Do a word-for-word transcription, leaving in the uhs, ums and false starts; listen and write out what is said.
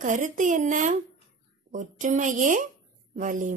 கருத்து என்ன? ஒற்றுமையே வலிமை.